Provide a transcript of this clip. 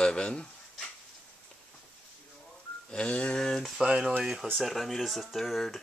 11. And finally, Jose Ramirez III.